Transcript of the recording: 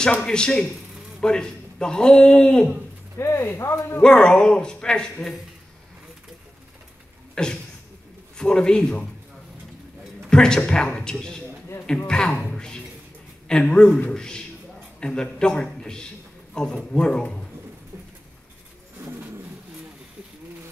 Something you see, but it's the whole world, especially, is full of evil. Principalities and powers and rulers and the darkness of the world.